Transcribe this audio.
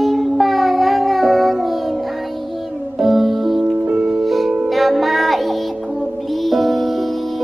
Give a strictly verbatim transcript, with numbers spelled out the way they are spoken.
Palangangin ay hindi na maikubli.